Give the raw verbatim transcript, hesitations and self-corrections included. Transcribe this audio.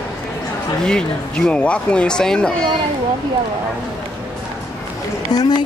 You you gonna walk away and say no. Oh my god, I love yellow. Oh my